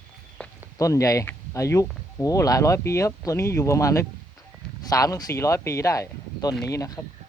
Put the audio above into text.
ต้นใหญ่อายุโอ้หลายร้อยปีครับ ตัวนี้อยู่ประมาณนึก300 ถึง 400 ปีได้ต้นนี้นะครับ